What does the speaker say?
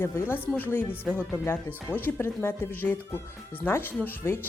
З'явилась можливість виготовляти схожі предмети вжитку значно швидше.